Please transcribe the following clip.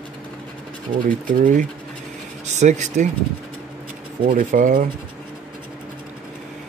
43, 60, 45.